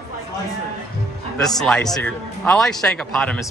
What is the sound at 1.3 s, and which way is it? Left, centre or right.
A man's voice, centre.